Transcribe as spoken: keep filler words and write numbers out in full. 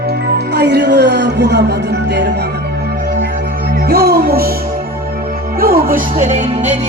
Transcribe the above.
Ayrılığa bulamadım dermanı. Yokmuş, yokmuş feleğin ne.